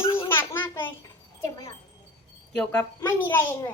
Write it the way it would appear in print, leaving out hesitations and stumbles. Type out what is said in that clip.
หนักมากเลย เจ็บไหมอ่ะ เกี่ยวกับ ไม่มีแรงเลย